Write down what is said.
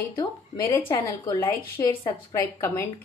तो मेरे चैनल को like, share, subscribe, comment.